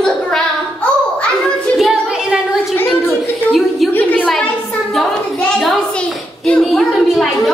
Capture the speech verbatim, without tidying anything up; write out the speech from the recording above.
Look around. Oh, I know what you can do. Yeah, but and I know what you can do. I know what you can do. You You you, can be like, don't, don't, and then you can be like,